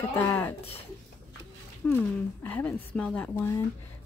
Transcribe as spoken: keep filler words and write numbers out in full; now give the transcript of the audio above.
Look at that. Hmm, I haven't smelled that one.